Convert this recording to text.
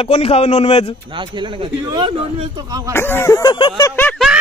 कौन खावे नॉनवेज? ना खेलने का। यो नॉनवेज तो खाओ।